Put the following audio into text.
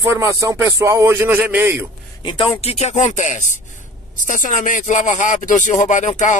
Informação pessoal hoje no Gmail. Então o que que acontece? Estacionamento, lava rápido, se roubarem um carro.